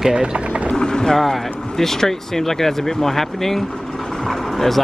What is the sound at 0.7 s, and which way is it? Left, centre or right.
Boat, centre.